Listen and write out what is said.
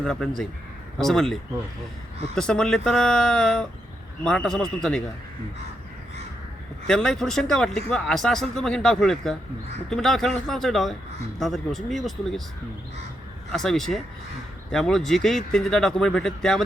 केंद्रापर्यंत जाईल असं म्हणले. हो हो मग तसं म्हणले तर मराठा समाज तुमचा नाही का? त्यांनाही थोडी शंका वाटली की बा असं असेल तर मग हे डाव खेळलेत का? मग तुम्ही डाव खेळणार तर आमचा डाव आहे, 10 तारखेपासून मी बसतो लगेच, असा विषय आहे. त्यामुळे जे काही त्यांचे डॉक्युमेंट भेटत त्यामध्ये.